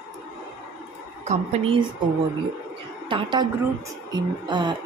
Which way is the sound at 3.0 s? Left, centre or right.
Right.